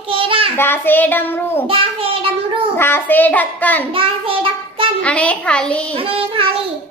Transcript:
केरा। ढा से डमरू। ढा से डमरू। धा से ढक्कन। ढा से ढक्कन। अणे खाली। अणे खाली।